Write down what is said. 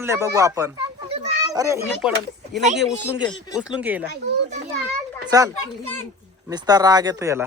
बघू आपण. अरे, ही पडल. हिला घे, उचलून घे, उचलून घे हिला. चल, निस्ता राग येतो याला.